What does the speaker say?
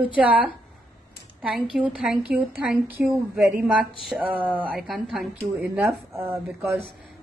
Rucha, thank you, thank you, thank you very much. I can't thank you enough because